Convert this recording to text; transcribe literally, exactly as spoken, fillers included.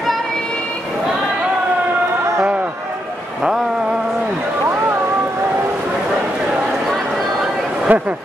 Uh, bye.